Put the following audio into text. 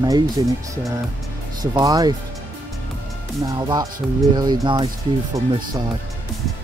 Amazing, it's survived. Now that's a really nice view from this side.